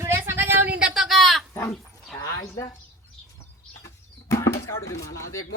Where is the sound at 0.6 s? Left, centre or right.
Centre.